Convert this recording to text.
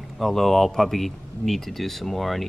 Although I'll probably need to do some more on